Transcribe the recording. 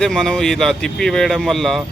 మనం ఇలా తిప్పి వేయడం వల్ల.